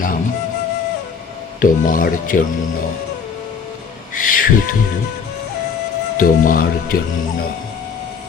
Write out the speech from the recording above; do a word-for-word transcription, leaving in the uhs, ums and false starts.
তোমার জন্য, শুধু তোমার জন্য।